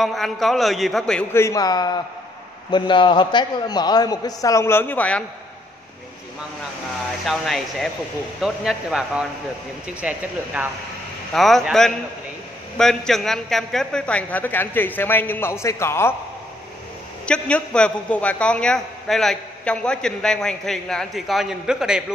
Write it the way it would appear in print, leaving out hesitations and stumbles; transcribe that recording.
Anh có lời gì phát biểu khi mà mình hợp tác mở một cái salon lớn như vậy anh? Mình chỉ mong rằng sau này sẽ phục vụ tốt nhất cho bà con được những chiếc xe chất lượng cao. Đó, bên Trần Anh cam kết với toàn thể tất cả anh chị sẽ mang những mẫu xe cỏ chất nhất về phục vụ bà con nhé. Đây là trong quá trình đang hoàn thiện là anh chị coi nhìn rất là đẹp luôn.